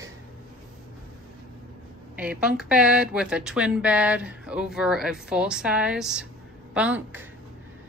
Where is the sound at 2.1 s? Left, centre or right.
Centre.